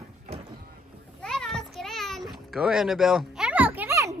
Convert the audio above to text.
Let us get in. Go, Annabelle. Annabelle, get in.